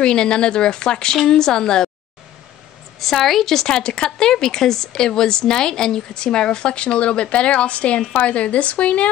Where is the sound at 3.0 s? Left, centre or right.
Centre.